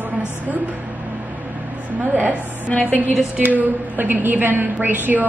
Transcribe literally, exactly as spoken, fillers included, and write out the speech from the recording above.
We're gonna scoop some of this. And then I think you just do like an even ratio.